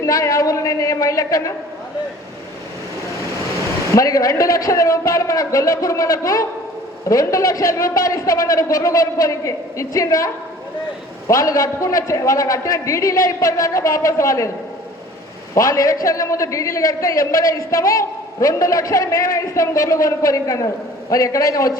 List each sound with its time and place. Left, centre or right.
0.0 s a man's voice: left
3.9 s a man's voice: left
15.5 s a man's voice: left